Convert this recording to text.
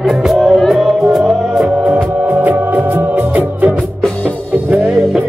Oh, oh, oh. Take